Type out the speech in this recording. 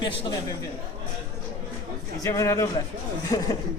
Jeszcze, no wiem, wiem, wiem. Idziemy na dublet.